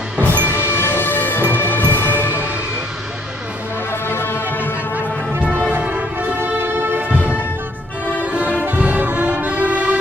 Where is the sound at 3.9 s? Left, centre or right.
Left.